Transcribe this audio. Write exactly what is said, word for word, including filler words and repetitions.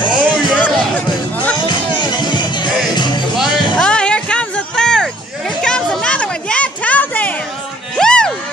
Oh, yeah. Hey, Oh, here comes a third. Here comes another one. Yeah, towel dance. Woo!